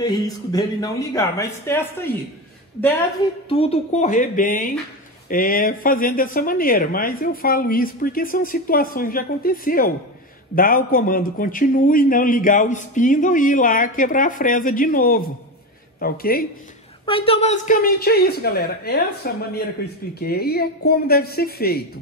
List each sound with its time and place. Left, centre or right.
0.0 s speech: centre
3.4 s a man's voice: centre
17.0 s a man's voice: centre